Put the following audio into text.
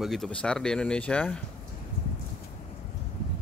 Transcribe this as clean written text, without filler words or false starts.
Begitu besar di Indonesia.